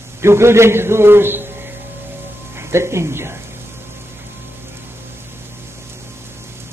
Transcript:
Do good unto those that injure.